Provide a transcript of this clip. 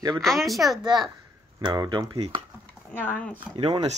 Yeah, but don't peek. I'm going to show them. No, don't peek. No, I'm going to show. You don't want to.